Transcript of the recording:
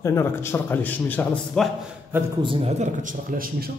يعني راه كتشرق عليه الشميشه على الصباح. هاد الكوزينة هذه راه كتشرق عليها الشميشه.